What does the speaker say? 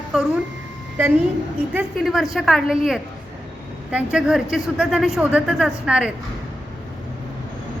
करून त्यांनी इथेच 3 वर्ष काढलेली आहेत. त्यांच्या घरचेसुद्धा त्यांना शोधतच असणार आहेत.